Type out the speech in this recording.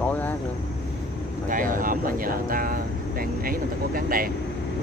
Tối ác nữa. Tại hổm là nhờ người ta đang ấy người ta có gắn đèn.